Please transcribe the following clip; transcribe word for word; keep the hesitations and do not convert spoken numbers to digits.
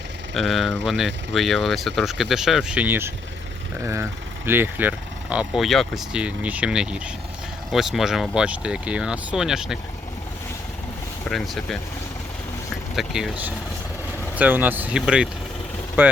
Е, Вони виявилися трошки дешевші, ніж е, Лехлер, а по якості нічим не гірші. Ось можемо бачити, який у нас соняшник. В принципі, такий ось. Це у нас гібрид.